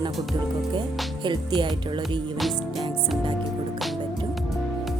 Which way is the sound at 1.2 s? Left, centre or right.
Centre.